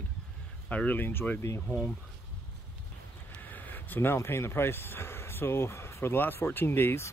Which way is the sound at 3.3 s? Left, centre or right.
Left.